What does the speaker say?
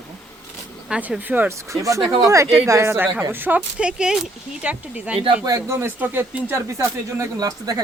আচ্ছা ভিউয়ার্স, খুব সুন্দর একটা গায়রা দেখাবো, সব থেকে হিট একটা ডিজাইন। এটা আপু একদম স্টকে 3-4 পিস আছে, এই জন্য একদম লাস্টে দেখা।